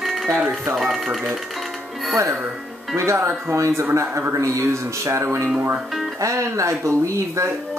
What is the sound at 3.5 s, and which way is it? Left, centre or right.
Speech, right.